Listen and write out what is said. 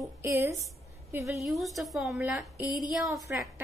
Is we will use the formula area of rectangle.